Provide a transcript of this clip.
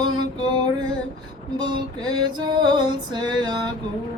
করে বুকে জ্বলছে আগুন।